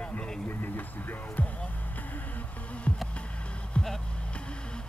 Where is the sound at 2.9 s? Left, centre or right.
Left.